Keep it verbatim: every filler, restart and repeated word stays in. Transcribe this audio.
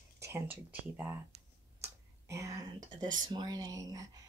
Tantric tea bath. And this morning,